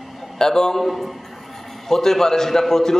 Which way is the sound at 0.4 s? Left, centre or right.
Left.